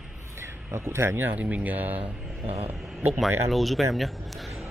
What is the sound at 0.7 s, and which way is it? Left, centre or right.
Speech, right.